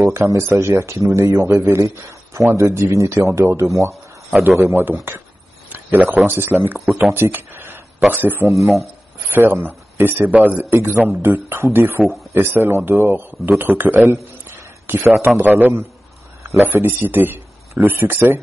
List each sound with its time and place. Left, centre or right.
0.0 s speech: right
5.7 s speech: right
7.2 s a sound: right
8.1 s speech: right
8.5 s speech: centre
9.3 s speech: right
12.0 s speech: centre
12.4 s a man's voice: right